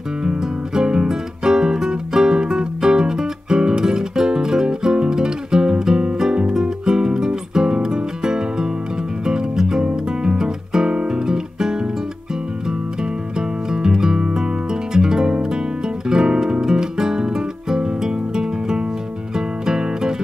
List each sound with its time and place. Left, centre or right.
0.7 s music: right
10.2 s guitar: right
13.7 s music: right